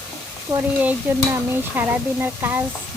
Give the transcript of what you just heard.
করি, এই জন্য আমি সারাদিনের কাজ।